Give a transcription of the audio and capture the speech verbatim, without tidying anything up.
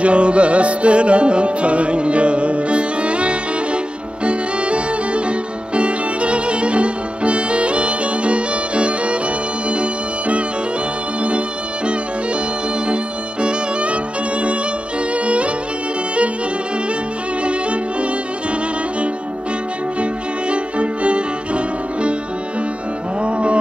بس دلم تنگ است.